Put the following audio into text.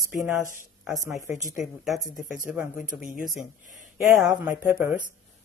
Spinach as my vegetable. That is the vegetable I'm going to be using. Here I have my peppers.